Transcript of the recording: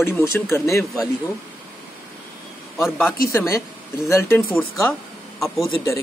Motion करने वाली हो, और बाकी समय रिजल्टेंट फोर्स का अपोजिट डायरेक्शन।